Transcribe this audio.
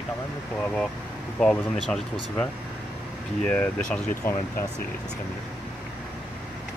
Quand même, là, pour pas avoir besoin d'échanger trop souvent. Puis de changer les trois en même temps, ça serait mieux.